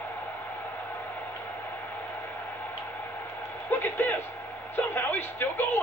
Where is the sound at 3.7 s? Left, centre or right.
Left.